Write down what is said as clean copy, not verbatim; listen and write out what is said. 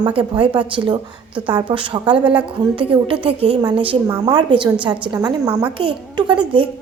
মামাকে ভয় পাচ্ছিল। তো তারপর সকালবেলা ঘুম থেকে উঠে থেকেই মানে সে মামার পেছন ছাড়ছে না, মানে মামাকে একটুখানি।